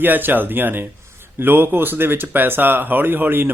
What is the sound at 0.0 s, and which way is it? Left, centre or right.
Speech, right.